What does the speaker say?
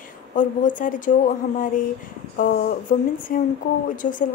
और बहुत सारे जो हमारे वुमेंस हैं उनको जो।